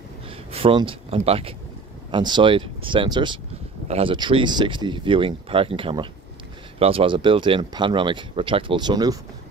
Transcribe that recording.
Front and back and side sensors. It has a 360 viewing parking camera. It also has a built-in panoramic retractable sunroof.